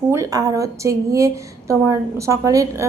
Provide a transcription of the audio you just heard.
ফুল আর হচ্ছে গিয়ে তোমার সকালের।